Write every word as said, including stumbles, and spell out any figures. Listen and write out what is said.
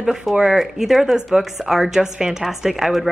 Before, either of those books are just fantastic. I would